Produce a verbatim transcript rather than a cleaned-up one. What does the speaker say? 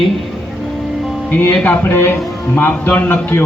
એ એક આપણે માપદંડ નક્કી.